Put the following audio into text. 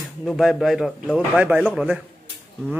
Nu bye bye rawh lo bye bye lawk rawh le.